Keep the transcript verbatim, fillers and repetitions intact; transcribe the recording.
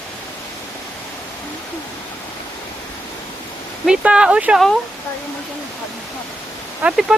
May tao siya, oh. Ate pa.